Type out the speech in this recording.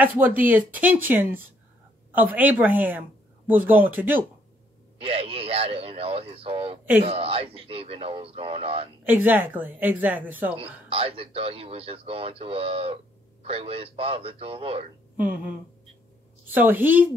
That's what the intentions of Abraham was going to do. Yeah, he had it in all his whole, Isaac didn't even know what was going on. Exactly. So Isaac thought he was just going to pray with his father to the Lord. Mm-hmm. So he